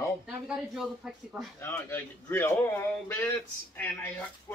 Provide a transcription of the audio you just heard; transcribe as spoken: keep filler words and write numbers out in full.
Now we gotta drill the plexiglass. Now I gotta get drill all bits, and I got.